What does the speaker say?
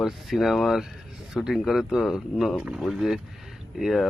সিনেমার শুটিং করে তো, ওই যে ইয়া।